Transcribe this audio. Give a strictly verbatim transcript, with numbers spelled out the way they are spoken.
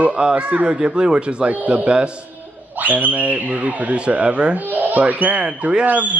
Uh, Studio Ghibli, which is like the best anime movie producer ever. But Karen, do we have